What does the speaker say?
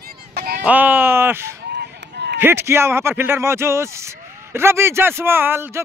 और हिट किया, वहां पर फील्डर मौजूद रवि जायसवाल जो।